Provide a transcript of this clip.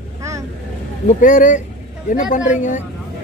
உங்கள் பேர் என்ன பண்ணுறீங்க?